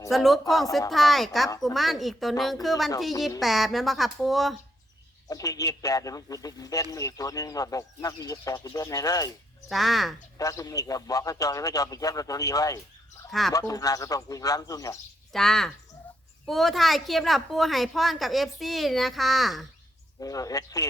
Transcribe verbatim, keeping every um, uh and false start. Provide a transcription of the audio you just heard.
สรุปโค้งสุดท้ายกับกุมารอีกตัวหนึ่งคือวันที่ยี่แปดแม่นบ่ค่ะปู วันที่ยี่สิบแปดเดี๋ยวมันคือเด่นอีกตัวหนึงรถแบบนักที่ยี่สิบแปดคือเด่นให้เลย จ้า แต่คุณนี่ก็บอกเขาจอยเขาจอยไปจับลอตเตอรี่ไว้ ค่ะปู บ่ถึงนาก็ต้องถึงหลังซุ่มเนี่ย จ้า ปูถ่ายคลิปแล้วปูให้พรกับ FC นะคะ เออ FC.